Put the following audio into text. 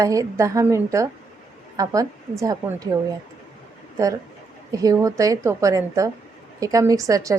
हे 10 मिनटं आपण झाकून ठेवूयात. तर हे होतं आहे तोपर्यंत एका मिक्सरच्या.